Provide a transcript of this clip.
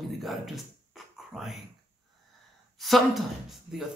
To God, just crying. Sometimes the